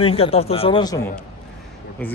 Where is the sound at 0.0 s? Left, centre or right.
Centre.